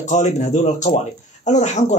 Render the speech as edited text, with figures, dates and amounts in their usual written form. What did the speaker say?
قالب من هدول القوالب. أنا راح أنقر.